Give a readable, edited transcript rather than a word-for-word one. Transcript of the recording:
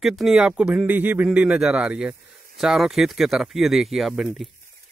कितनी आपको भिंडी ही भिंडी नजर आ रही है चारों खेत के तरफ। ये देखिए आप भिंडी।